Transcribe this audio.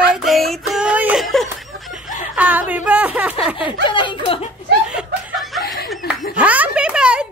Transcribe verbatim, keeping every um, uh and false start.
Birthday to you. Happy birthday. Happy birthday.